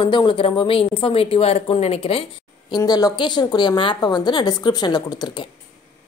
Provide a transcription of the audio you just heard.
வந்து உங்களுக்கு ரொம்பவுமே இன்ஃபர்மேட்டிவாக இருக்கும்னு நினைக்கிறேன். இந்த லொக்கேஷனுக்குரிய மேப்பை வந்து நான் டிஸ்கிரிப்ஷனில் கொடுத்துருக்கேன்.